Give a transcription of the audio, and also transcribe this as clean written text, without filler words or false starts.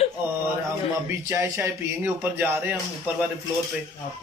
और हम अभी चाय शाय पियेंगे, ऊपर जा रहे हैं हम ऊपर वाले फ्लोर पे।